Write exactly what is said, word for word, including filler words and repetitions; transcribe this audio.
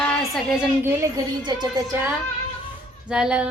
सगळेजण गेले घरी ज्याच्या त्याच्या. झालं.